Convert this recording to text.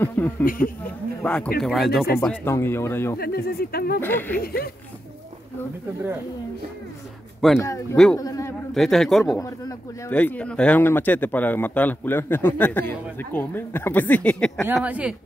Va, con que va el don con bastón y ahora yo. Necesitan más. Bueno, Wivo, ¿te diste el corvo? Te dejaron el machete para matar a las culebras. Se comen. Pues sí.